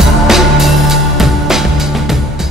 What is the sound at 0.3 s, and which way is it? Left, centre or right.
Music, centre.